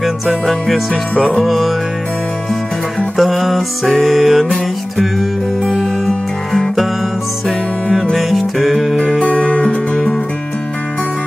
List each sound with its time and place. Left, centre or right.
0.5 s music: centre
1.1 s music: centre
1.4 s music: centre
3.2 s music: centre
5.8 s guitar: centre
7.4 s music: centre
8.9 s music: centre